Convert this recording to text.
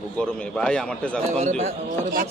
গরমে ভাই আমারটা জাল কম দিও।